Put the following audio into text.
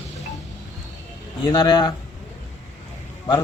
येणाऱ्या भारत.